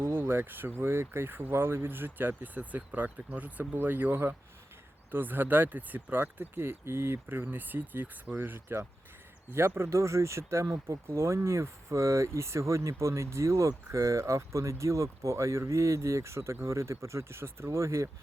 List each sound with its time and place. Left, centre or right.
0.0 s speech: right